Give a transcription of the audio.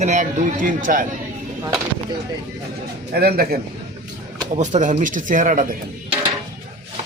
1 2 3 4। এই দেখেন অবস্থা দেখেন, মিষ্টির চেহারাটা দেখেন।